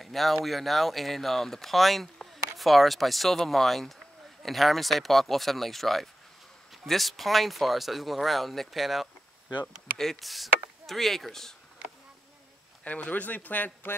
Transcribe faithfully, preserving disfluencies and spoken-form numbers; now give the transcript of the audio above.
Now we are now in um, the pine forest by Silvermine in Harriman State Park off Seven Lakes Drive. This pine forest that you look around, Nick, pan out. Yep. It's three acres. And it was originally plant, planted.